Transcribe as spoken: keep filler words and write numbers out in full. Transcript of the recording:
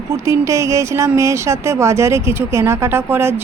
দুপুর তিনটেয় গিয়েছিলাম মেয়ের সাথে বাজারে কিছু কেনাকাটা করার।